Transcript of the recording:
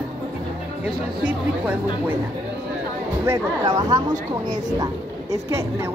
Es un cítrico, es muy buena. Luego trabajamos con esta. Es que me